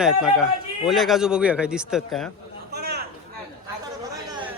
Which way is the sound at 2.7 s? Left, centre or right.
Right.